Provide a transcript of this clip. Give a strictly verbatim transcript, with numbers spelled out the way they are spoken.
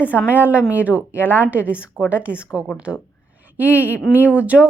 సమయాల్లో మీరు ఎలాంటి రిస్క్ కూడా తీసుకోకూడదు. ఈ మీ ఉద్యోగ.